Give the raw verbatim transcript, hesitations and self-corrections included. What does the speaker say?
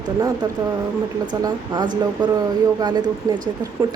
ना, तर म्हटलं चला आज लवकर योग आलेत उठण्याचे, तर.